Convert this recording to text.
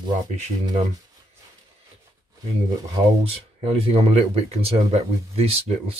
Rubbish in the little holes. The only thing I'm a little bit concerned about with this little